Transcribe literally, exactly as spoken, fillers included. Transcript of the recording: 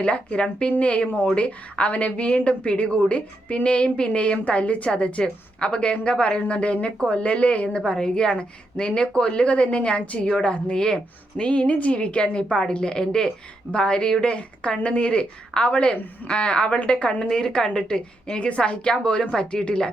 കിരൺ പിന്നെയും ഓടി അവനെ വീണ്ടും പിടികൂടി പിന്നെയും പിന്നെയും തല്ലിച്ചതച്ച്. അപ്പൊ ഗംഗ പറയുന്നുണ്ട്, എന്നെ കൊല്ലല്ലേ എന്ന് പറയുകയാണ്. നിന്നെ കൊല്ലുക തന്നെ ഞാൻ ചെയ്യോടാ, നീയേ നീ ഇനി ജീവിക്കാൻ നീ പാടില്ല. എന്റെ ഭാര്യയുടെ കണ്ണുനീര്, അവളെ അവളുടെ കണ്ണുനീര് കണ്ടിട്ട് എനിക്ക് സഹിക്കാൻ പോലും പറ്റിയിട്ടില്ല.